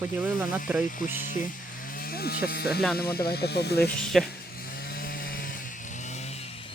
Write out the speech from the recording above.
Поділила на три кущі. Зараз глянемо, давайте поближче.